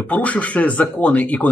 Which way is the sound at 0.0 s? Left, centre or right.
Left.